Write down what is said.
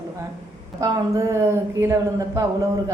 சொல்லுவேன். அப்பா வந்து கீழே விழுந்தப்போ அவ்வளோ ஒரு.